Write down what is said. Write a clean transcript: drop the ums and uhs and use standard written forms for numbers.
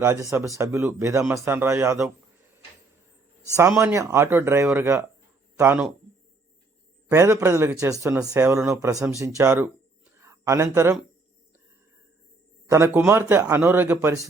రాజ్యసభ సభ్యులు బీదా మస్తాన్రావు యాదవ్ సామాన్య ఆటో డ్రైవర్గా తాను పేద ప్రజలకు చేస్తున్న సేవలను ప్రశంసించారు. అనంతరం తన కుమార్తె అనారోగ్య పరిస్థితి.